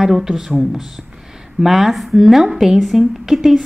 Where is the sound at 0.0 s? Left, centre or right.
Centre.